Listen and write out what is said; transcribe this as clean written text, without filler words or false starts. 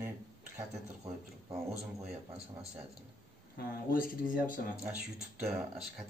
Kateter qo'yib turibman, o'zim qo'yyapman самостоятельно. Ha, o'zingiz kirgizyapsizmi? Ana shu YouTube'da shu.